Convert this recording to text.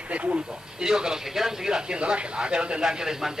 Punto. Y digo que los que quieran seguir haciendo la pero tendrán que desmantelar.